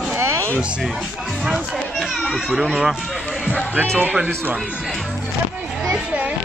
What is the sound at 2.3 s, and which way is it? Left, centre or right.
Speech, centre.